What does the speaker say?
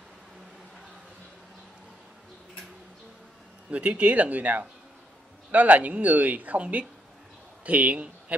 Người thiếu trí là người nào? Đó là những người không biết thiện hay.